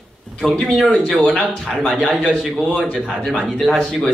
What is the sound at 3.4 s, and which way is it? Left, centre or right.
Speech, centre.